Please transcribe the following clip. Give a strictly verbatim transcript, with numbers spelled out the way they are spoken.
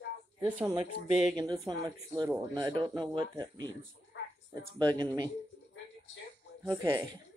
This one looks big and this one looks little, and I don't know what that means. It's bugging me. Okay.